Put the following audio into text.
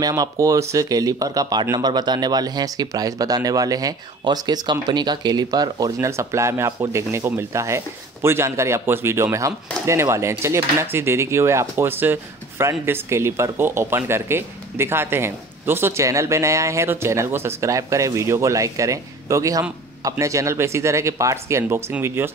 में हम आपको इस कैलिपर का पार्ट नंबर बताने वाले हैं, इसकी प्राइस बताने वाले हैं और किस कंपनी का caliper original supply में आपको देखने को मिलता है, पूरी जानकारी आपको इस वीडियो में हम देने वाले हैं। चलिए बिना किसी देरी किए हुए आपको इस front disc caliper को ओपन करके दिखाते हैं। दोस्तों चैनल पे नए आए हैं तो चैनल को सब्सक्राइब करें, वीडियो को लाइक करें, क्योंकि हम अपने चैनल पे इसी तरह के पार्ट्स की अनबॉक्सिंग वीडियोस।